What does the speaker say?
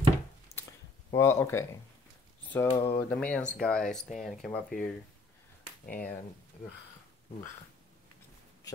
Well, okay. So the maintenance guy, Stan, came up here and ugh.